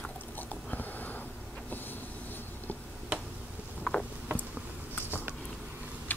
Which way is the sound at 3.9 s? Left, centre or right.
Centre.